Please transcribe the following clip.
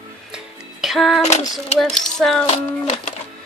Comes with some